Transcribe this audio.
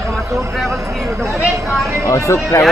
Ashok travels.